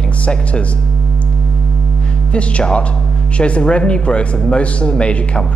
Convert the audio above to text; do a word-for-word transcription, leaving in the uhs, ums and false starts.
Sectors. This chart shows the revenue growth of most of the major companies.